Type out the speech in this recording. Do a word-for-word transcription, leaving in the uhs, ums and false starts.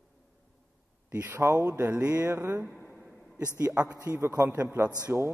Die Schau der Lehre ist die aktive Kontemplation.